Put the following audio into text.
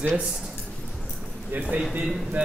Exist. If they didn't, then